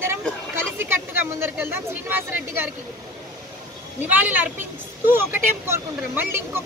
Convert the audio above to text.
అందరం కలిసికట్టుగా ముందరికెళ్దాం. శ్రీనివాసరెడ్డి గారికి నివాళులు అర్పిస్తూ ఒకటే కోరుకుంటున్నాం, మళ్ళీ ఇంకొక.